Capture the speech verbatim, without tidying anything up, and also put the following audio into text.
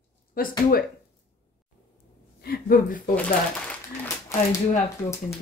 Let's do it. But before that, I do have to open